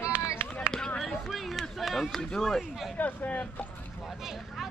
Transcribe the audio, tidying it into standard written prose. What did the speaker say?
Don't you do it.